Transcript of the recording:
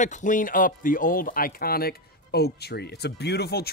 Clean up the old iconic oak tree. It's a beautiful tree.